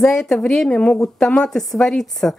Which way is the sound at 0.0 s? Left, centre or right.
Centre.